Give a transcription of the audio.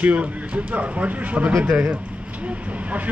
You. Have a good day.